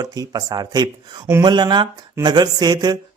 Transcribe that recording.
પરથી પસાર થઈ. ઉમલ્લાના નગર શેઠ.